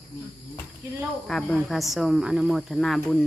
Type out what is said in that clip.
กินโล พาเบิ่งพาชมอนุโมทนาบุญ